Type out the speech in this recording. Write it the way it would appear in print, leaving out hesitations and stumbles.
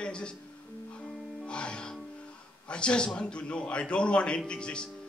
And says, I just want to know. I don't want anything. He says,